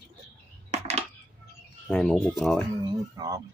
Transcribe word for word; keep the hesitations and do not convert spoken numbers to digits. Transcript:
Hai muỗng bột ngọt. Ngọt.